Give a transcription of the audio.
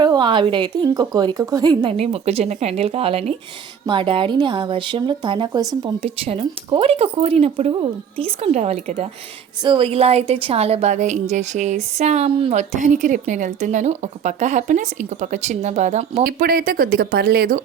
ఆవిడైతే ఇంకో కోరిక కోరిందండి, మొక్కజొన్న కండీలు కావాలని. మా డాడీని ఆ వర్షంలో తన కోసం పంపించాను. కోరిక కోరినప్పుడు తీసుకుని రావాలి కదా. సో ఇలా అయితే చాలా బాగా ఎంజాయ్ చేసాం. మొత్తానికి రేపు నేను వెళ్తున్నాను. ఒక పక్క హ్యాపీనెస్, ఇంకో పక్క చిన్న బాధ. ఇప్పుడైతే కొద్దిగా పర్లేదు.